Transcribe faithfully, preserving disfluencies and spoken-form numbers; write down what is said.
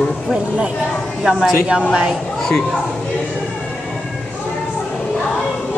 Red light. Yummy, Sí. Yummy. Sí.